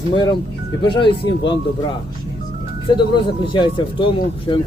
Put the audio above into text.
З миром і бажаю всім вам добра. Це добро заключається в тому, що я вам